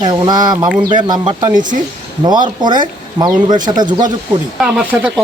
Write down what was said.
ওনা মামুন ভাইয়ের নাম্বারটা নিচ্ছি, নেওয়ার পরে মামুন ভাইয়ের সাথে যোগাযোগ করি। আমার সাথে।